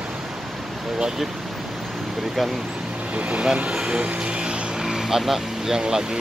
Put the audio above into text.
Saya wajib memberikan dukungan untuk anak yang lagi.